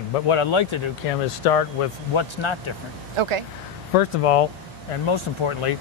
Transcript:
But what I'd like to do, Kim, is start with what's not different. Okay. First of all, and most importantly,